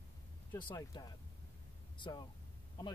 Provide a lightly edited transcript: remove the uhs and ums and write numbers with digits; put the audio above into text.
Just like that. So I'm going to